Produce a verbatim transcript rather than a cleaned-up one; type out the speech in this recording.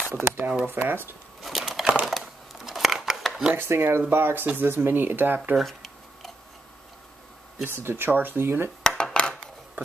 Put this down real fast. Next thing out of the box is this mini adapter. This is to charge the unit. Put